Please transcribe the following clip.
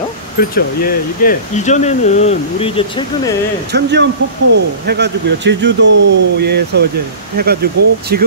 그렇죠. 예, 이게 이전에는 우리 이제 최근에 천지연 폭포 해가지고요. 제주도에서 이제 해가지고 지금.